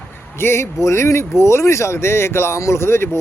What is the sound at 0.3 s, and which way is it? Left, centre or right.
Speech, left.